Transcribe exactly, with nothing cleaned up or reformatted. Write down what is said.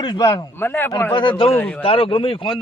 પાછું. મને અને પછી તું તારો ગમે ઈ ખોંદ.